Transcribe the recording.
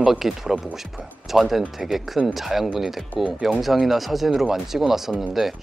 한 바퀴 돌아보고 싶어요. 저한테는 되게 큰 자양분이 됐고 영상이나 사진으로 많이 찍어놨었는데.